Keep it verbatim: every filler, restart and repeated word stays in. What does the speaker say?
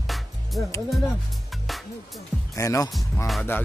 Ayan o, mga kadagat.